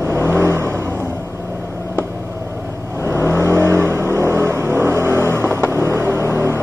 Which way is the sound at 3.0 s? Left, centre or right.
Right.